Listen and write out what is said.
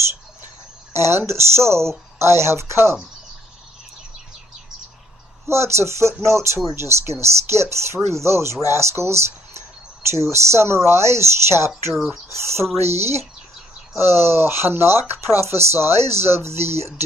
And so I have come. Lots of footnotes. We're just going to skip through those rascals. To summarize chapter 3, Hanokh prophesies of the